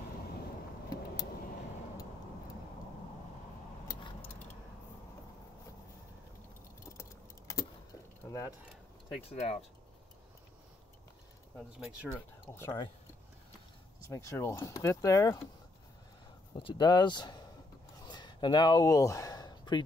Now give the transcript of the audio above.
And that takes it out. I'll just make sure it, oh sorry. Just make sure it'll fit there, which it does. And now we'll pre.